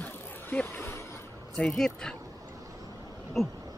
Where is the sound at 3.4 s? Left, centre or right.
Centre.